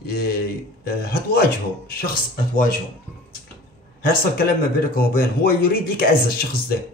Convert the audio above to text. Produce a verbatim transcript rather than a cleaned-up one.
هتواجهه، شخص هتواجهه، هيحصل كلام ما بينك وما بينه، هو يريد لك أذى الشخص ده.